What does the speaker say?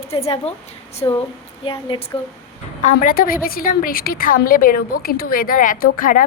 করতে যাব। So yeah, let's go. আমরা তো ভেবেছিলাম বৃষ্টি থামলে বেরোবো, কিন্তু ওয়েদার এত খারাপ।